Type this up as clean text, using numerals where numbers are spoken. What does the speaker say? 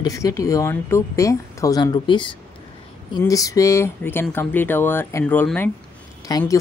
Certificate, you want to pay 1000 rupees. In this way we can complete our enrollment. Thank you.